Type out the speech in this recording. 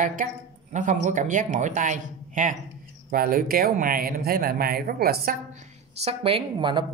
Cắt nó không có cảm giác mỏi tay ha. Và lưỡi kéo mài anh em thấy là mài rất là sắc, sắc bén mà nó.